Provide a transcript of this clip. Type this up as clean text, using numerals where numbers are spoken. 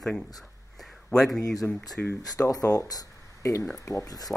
Things. We're going to use them to store thoughts in blobs of